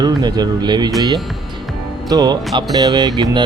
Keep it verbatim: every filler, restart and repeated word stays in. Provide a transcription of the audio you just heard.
જરૂર ને જરૂર લેવી જોઈએ. તો આપણે હવે ગિરનાર.